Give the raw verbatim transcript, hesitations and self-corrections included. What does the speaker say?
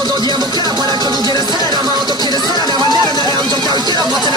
어디 한번 깔아봐라. 결국에는 살아남아. 어떻게든 살아남아. 나는 나의 감정 따위 때려.